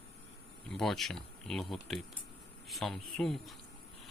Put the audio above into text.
Бачимо логотип Samsung.